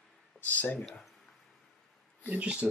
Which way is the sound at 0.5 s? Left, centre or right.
Left.